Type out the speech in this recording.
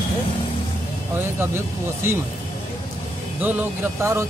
और एक अभियुक्त वसीम है। दो लोग गिरफ्तार हो।